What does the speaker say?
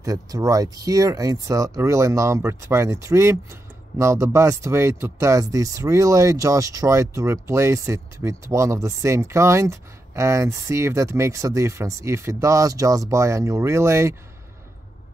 Right here, and it's a relay number 23. Now the best way to test this relay, just try to replace it with one of the same kind and see if that makes a difference. If it does, just buy a new relay.